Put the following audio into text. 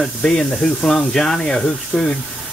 It to be in the Who Flung Johnny or Who Screwed.